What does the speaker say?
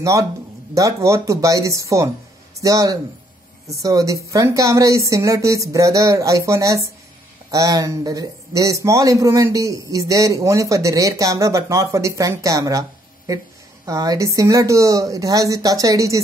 Not that worth to buy this phone. So the front camera is similar to its brother iPhone S, and the small improvement is there only for the rear camera, but not for the front camera. It is similar to, it has the Touch ID which is